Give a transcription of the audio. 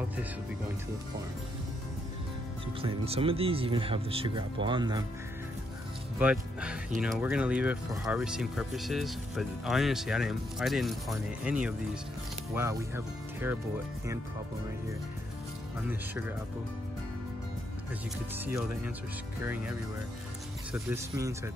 This will be going to the farm to plant. And some of these even have the sugar apple on them. But you know, we're gonna leave it for harvesting purposes. But honestly, I didn't pollinate any of these. Wow, we have a terrible ant problem right here on this sugar apple. As you could see, all the ants are scurrying everywhere. So this means that